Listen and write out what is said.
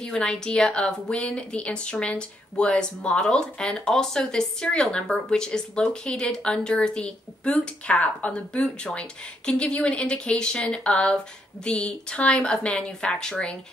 You an idea of when the instrument was modeled, and also the serial number, which is located under the boot cap on the boot joint, can give you an indication of the time of manufacturing.